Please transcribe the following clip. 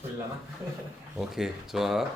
보일라나? 오케이, 좋아.